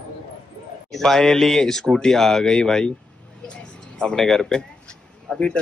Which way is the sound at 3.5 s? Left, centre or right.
Centre.